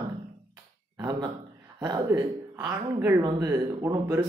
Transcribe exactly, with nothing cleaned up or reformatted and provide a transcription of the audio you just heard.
நான் தான். அதாவது ஆண்கள் வந்து ஒன்றும் பெருசு.